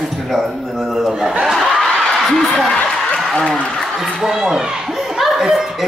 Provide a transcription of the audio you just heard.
It's one word. It's